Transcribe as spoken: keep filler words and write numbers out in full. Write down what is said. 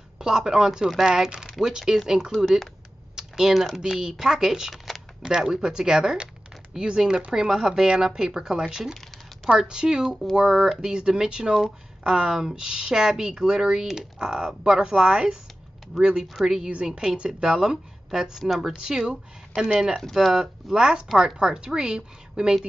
Plop it onto a bag, which is included in the package that we put together using the Prima Havana paper collection. Part two were these dimensional um, shabby glittery uh, butterflies, really pretty, using painted vellum. That's number two. And then the last part, part three, we made these